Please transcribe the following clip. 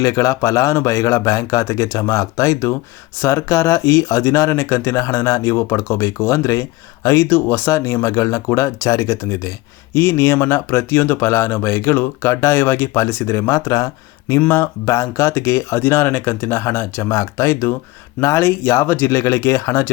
ಜಿಲ್ಲೆಗಳ ಫಲಾನುಭವಿಗಳ ಬ್ಯಾಂಕ್ ಖಾತೆಗೆ ಜಮಾ ಆಗ್ತಾ ಇದ್ದು, ಸರ್ಕಾರ ಈ 16ನೇ ಕಂತಿನ ಹಣನ ನೀವು ಪಡ್ಕೋಬೇಕು ಅಂದರೆ 5 ಹೊಸ ನಿಯಮಗಳನ್ನ ಕೂಡ ಜಾರಿಗೆ ತಂದಿದೆ. ಈ ನಿಯಮನ ಪ್ರತಿಯೊಂದು ಫಲಾನುಭವಿಗಳು ಕಡ್ಡಾಯವಾಗಿ ಪಾಲಿಸಿದರೆ ಮಾತ್ರ ನಿಮ್ಮ ಬ್ಯಾಂಕ್ ಖಾತೆಗೆ 16ನೇ ಕಂತಿನ ಹಣ ಜಮಾ ಆಗ್ತಾ ಇದ್ದು, ನಾಳೆ ಯಾವ ಜಿಲ್ಲೆಗಳಿಗೆ ಹಣ